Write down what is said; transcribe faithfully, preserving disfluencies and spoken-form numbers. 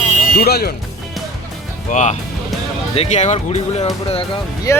দু ডজন। বাহ, দেখি একবার ঘুড়িগুলো একবার করে দেখা। ইয়ে।